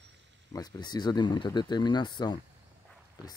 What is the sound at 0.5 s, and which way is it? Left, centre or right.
Speech, centre.